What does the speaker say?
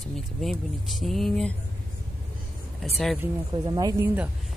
Também tá bem bonitinha. Essa árvore é a coisa mais linda, ó.